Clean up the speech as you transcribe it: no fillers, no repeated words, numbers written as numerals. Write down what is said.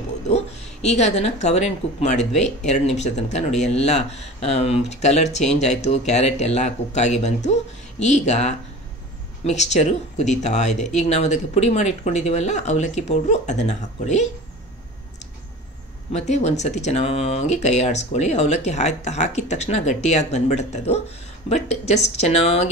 ಈಗ ಅದನ್ನು cover and cook ಮಾಡಿದ್ವಿ 2 ನಿಮಿಷ ತನಕ. ನೋಡಿ, ಎಲ್ಲ ಕಲರ್ ಚೇಂಜ್ ಆಯಿತು, ಕ್ಯಾರೆಟ್ ಎಲ್ಲ ಕುಕ್ಕಾಗಿ ಬಂತು. ಈಗ ಮಿಕ್ಸ್ಚರು ಕುದೀತಾ ಇದೆ. ಈಗ ನಾವು ಅದಕ್ಕೆ ಪುಡಿ ಮಾಡಿ ಇಟ್ಕೊಂಡಿದ್ದೀವಲ್ಲ ಅವಲಕ್ಕಿ ಪೌಡ್ರು, ಅದನ್ನು ಹಾಕ್ಕೊಳ್ಳಿ. ಮತ್ತು ಒಂದು ಸತಿ ಚೆನ್ನಾಗಿ ಕೈ ಆಡಿಸ್ಕೊಳ್ಳಿ. ಅವಲಕ್ಕಿ ಹಾಕಿದ ತಕ್ಷಣ ಗಟ್ಟಿಯಾಗಿ ಬಂದ್ಬಿಡುತ್ತದು, ಬಟ್ ಜಸ್ಟ್ ಚೆನ್ನಾಗಿ.